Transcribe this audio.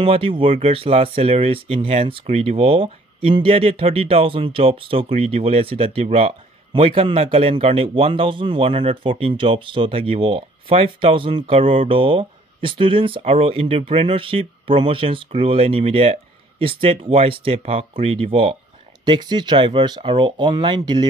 Anganwadi workers la salaries enhance kuri dibo. India te 30,000 jobs to kuri dibole ase tate pra. Moi khan Nagaland karne 1114 jobs to thakibo. 5000 crore to students aro entrepreneurship promotions kuribole nimite state wise te bhag kuri dibo. Taxi drivers aro online delivery.